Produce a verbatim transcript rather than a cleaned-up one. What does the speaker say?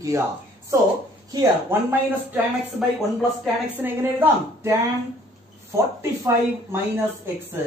So here one minus tan x by one plus tan x എങ്ങനെ എഴുതാം? Tan forty five minus x.